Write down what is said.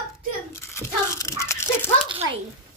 To Chipotle.